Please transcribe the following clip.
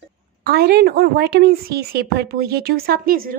Iron और vitamin C से भरपूर ये जूस आपने ज़रूर।